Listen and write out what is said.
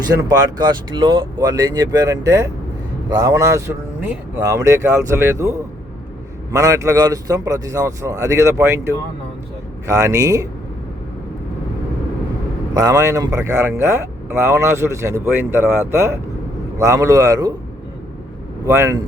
చూసిన పాడ్కాస్ట్లో వాళ్ళు ఏం చెప్పారంటే, రావణాసురుడిని రాముడే కాల్చలేదు, మనం ఎట్లా కాలుస్తాం ప్రతి సంవత్సరం, అది కదా పాయింట్. అవునవును సార్. కానీ రామాయణం ప్రకారంగా రావణాసురుడు చనిపోయిన తర్వాత రాములు వారు.